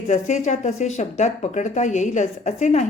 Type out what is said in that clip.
जसेच्या तसे शब्दात पकडता येईलच असे नाही.